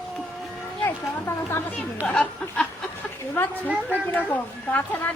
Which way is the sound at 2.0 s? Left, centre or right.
Centre.